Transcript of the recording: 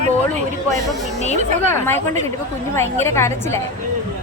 Ball ഊരിപ്പോയപ്പോൾ പിന്നെയും അമ്മായി കൊണ്ട് കിട്ടിയപ്പോൾ കുഞ്ഞ് ഭയങ്കര കരച്ചിലായി.